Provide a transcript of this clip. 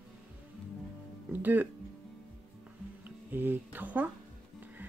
2 et 3.